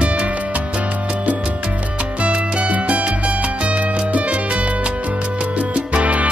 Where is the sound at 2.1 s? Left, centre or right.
Right.